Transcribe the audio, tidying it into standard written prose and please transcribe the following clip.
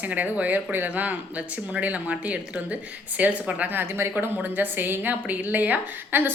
கிடையாது. ஒயர் கூடையில் தான் வச்சு முன்னாடியில் மாட்டி எடுத்துகிட்டு வந்து சேல்ஸ் பண்ணுறாங்க. அதே மாதிரி கூட முடிஞ்சால் செய்யுங்க. அப்படி இல்லையா அந்த.